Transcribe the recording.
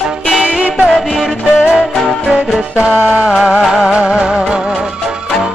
y pedirte regresar.